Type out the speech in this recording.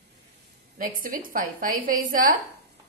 Next with 5. 5 5s are.